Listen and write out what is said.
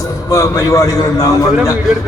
പരിപാടികൾ ഉണ്ടാകാൻ പാടില്ല.